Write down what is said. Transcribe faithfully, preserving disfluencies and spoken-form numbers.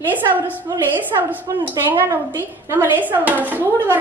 லேசாக ஒரு ஸ்பூன் லேசாக ஒரு ஸ்பூன் தேங்காய் எண்ணெய் ஊற்றி நம்ம லேசாக சூடு வர.